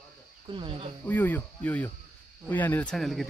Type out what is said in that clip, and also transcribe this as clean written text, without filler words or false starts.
कुन भने? उयो यो यो यो ऊ यहाँनिर छ नि अलिकति।